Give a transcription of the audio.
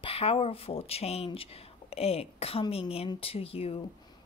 powerful change coming into you.